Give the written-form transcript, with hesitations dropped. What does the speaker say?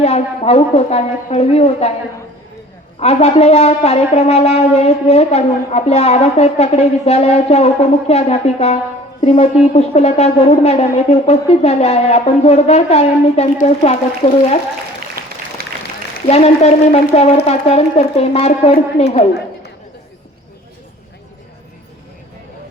आज भावूक होत आहेत, हळवी होत आहेत. आज आपल्या या कार्यक्रमाला वेळेत वेळ काढून आपल्या आबासाहेब काकडे विद्यालयाच्या उपमुख्याध्यापिका श्रीमती पुष्पलता गरुड मॅडम येथे उपस्थित झाले आहे. आपण जोरदार टाळ्यांनी त्यांचं स्वागत करूयात. यानंतर मी मंचावर पाचारण करते मारकड स्नेहल.